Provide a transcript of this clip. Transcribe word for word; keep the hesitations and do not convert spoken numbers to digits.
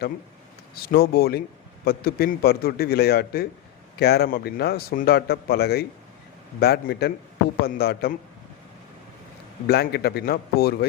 Snow bowling பத்து பின் பருத்தொட்டி விளையாட்டு. Carrom அப்படின்னா சுண்டாட்ட பலகை. பேட்மிண்டன் பூப்பந்தாட்டம். பிளாங்கெட் அப்படின்னா போர்வை.